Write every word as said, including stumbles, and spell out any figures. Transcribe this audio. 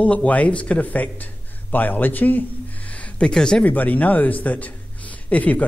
That waves could affect biology, because everybody knows that if you've got